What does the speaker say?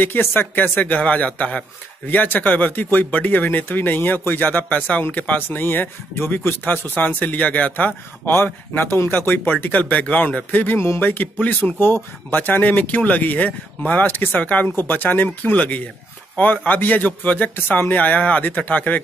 देखिए शक कैसे गहरा जाता है। रिया चक्रवर्ती कोई बड़ी अभिनेत्री नहीं है, कोई ज़्यादा पैसा उनके पास नहीं है, जो भी कुछ था सुशांत से लिया गया था, और ना तो उनका कोई पॉलिटिकल बैकग्राउंड है। फिर भी मुंबई की पुलिस उनको बचाने में क्यों लगी है, महाराष्ट्र की सरकार उनको बचाने में क्यों लगी है? और अब यह जो प्रोजेक्ट सामने आया है आदित्य ठाकरे।